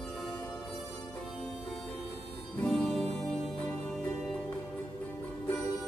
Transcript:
(no speech)